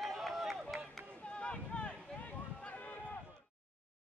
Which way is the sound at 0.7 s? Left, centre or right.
Right.